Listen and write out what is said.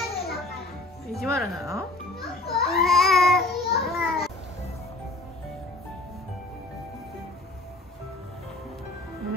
意地悪なの？